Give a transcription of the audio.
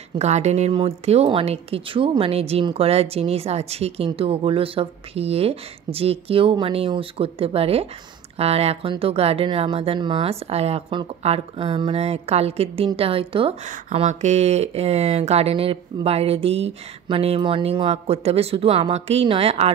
গার্ডেনের মধ্যেও অনেক কিছু মানে জিম করার জিনিস আছে, কিন্তু ওগুলো সব ফ্রিয়ে যে কেউ মানে ইউজ করতে পারে। আর এখন তো গার্ডেন রামাদান মাস, আর এখন আর মানে কালকের দিনটা হয়তো আমাকে গার্ডেনের বাইরে দিয়েই মানে মর্নিং ওয়াক করতে হবে। শুধু আমাকেই নয়, আর।